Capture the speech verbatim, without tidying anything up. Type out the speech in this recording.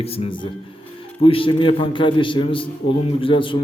Bu işlemi yapan kardeşlerimiz olumlu güzel sonuç.